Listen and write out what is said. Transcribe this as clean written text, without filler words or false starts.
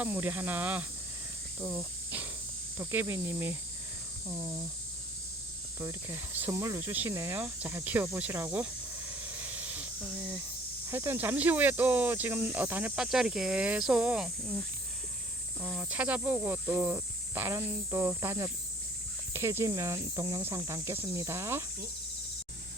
물이 하나 또 도깨비님이 또 이렇게 선물로 주시네요. 잘 키워보시라고. 하여튼 잠시 후에 또 지금 단엽 밭자리 계속 찾아보고 또 다른 또 단엽 캐지면 동영상 담겠습니다.